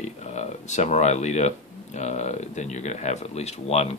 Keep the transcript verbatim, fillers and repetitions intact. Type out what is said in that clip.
uh, samurai leader, uh, then you're gonna have at least one.